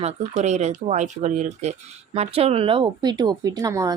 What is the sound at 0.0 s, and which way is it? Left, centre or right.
Speech, right.